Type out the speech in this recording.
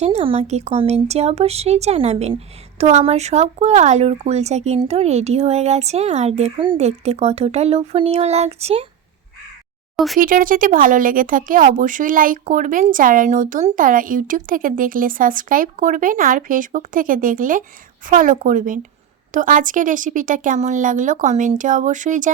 আমাকে কমেন্টে অবশ্যই জানাবেন। তো আমার সবগুলো আলুর কুলচা কিন্তু রেডি হয়ে গেছে, আর দেখুন দেখতে কতটা লোভনীয় লাগছে। তো ভিডিওটা যদি ভালো লেগে থাকে অবশ্যই লাইক করবেন, যারা নতুন তারা ইউটিউব থেকে দেখলে সাবস্ক্রাইব করবেন, আর ফেসবুক থেকে দেখলে ফলো করবেন। তো আজকের রেসিপিটা কেমন লাগলো কমেন্টে অবশ্যই।